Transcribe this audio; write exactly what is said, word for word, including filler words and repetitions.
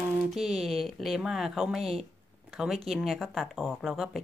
ที่เลม่าเขาไม่เขาไม่กินไงเขาตัดออกเราก็ไป